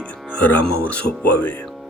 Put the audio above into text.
रामावर सोपवावे.